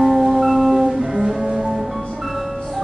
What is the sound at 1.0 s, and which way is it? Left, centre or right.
Music, right.